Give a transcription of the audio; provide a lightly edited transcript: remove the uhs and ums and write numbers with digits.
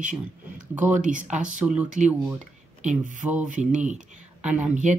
God is absolutely what involved in it. And I'm here.